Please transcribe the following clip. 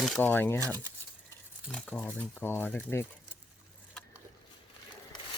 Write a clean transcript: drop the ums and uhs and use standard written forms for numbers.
กออย่างเงี้ยครับ เป็นกอเป็นกอเล็กๆ